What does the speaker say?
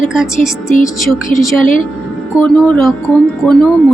কাছে স্ত্রীর চোখের জলের কোনো রকম কোনো।